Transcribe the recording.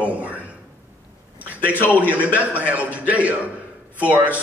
Born? They told him, in Bethlehem of Judea, for